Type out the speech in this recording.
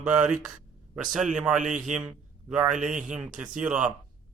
Barik ve sellim aleyhim ve aleyhim kesira.